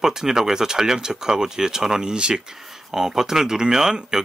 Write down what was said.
버튼이라고 해서 잔량 체크하고 이제 전원 인식 버튼을 누르면 여기.